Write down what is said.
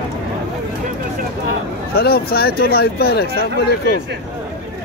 سلام صحيتو، الله يبارك. السلام عليكم.